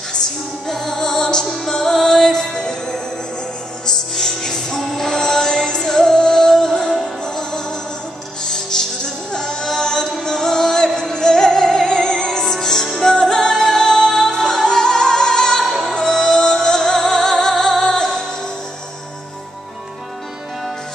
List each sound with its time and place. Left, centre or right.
0.7 s music: centre